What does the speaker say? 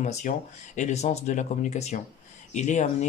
Et le sens de la communication. Il est amené.